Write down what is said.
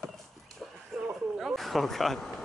Oh god.